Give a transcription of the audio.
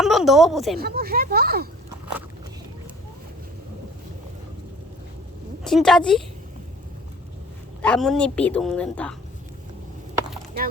한번 넣어보셈. 한번 해봐. 진짜지? 나뭇잎이 녹는다.